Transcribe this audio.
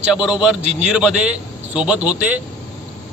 बरोबर जिंजीरमध्ये सोबत होते.